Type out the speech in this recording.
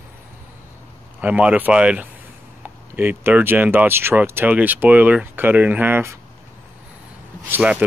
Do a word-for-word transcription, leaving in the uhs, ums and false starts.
I modified a third gen Dodge truck tailgate spoiler, cut it in half, slapped it.